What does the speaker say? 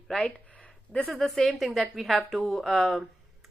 Right? This is the same thing that we have to